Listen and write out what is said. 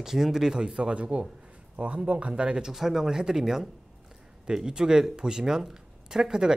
기능들이 더 있어가지고 한번 간단하게 쭉 설명을 해드리면, 네, 이쪽에 보시면 트랙패드가